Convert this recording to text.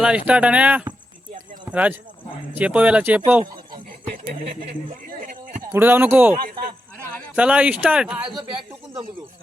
चला स्टार्ट. आणि राज, चेपव याला, चेपव, पुढे जाऊ नको. चला स्टार्ट.